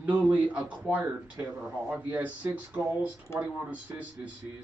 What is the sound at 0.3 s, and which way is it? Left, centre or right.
A man's voice, right.